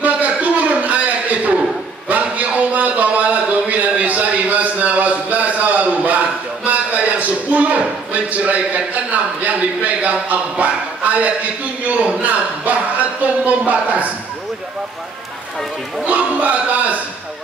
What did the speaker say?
Maka turun ayat itu, fankihu ma taba lakum minan nisa'i masna wa thulatha wa ruba'. Maka yang 10 menceraikan 6, yang dipegang 4. Ayat itu nyuruh nambah atau membatasi? Membatasi.